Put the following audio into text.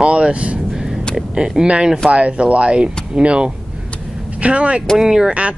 All this, it magnifies the light, you know. It's kind of like when you're at